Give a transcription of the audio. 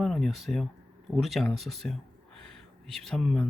원이었어요. 오르지 않았었어요. 23만.